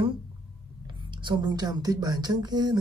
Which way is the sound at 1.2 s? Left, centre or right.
Centre.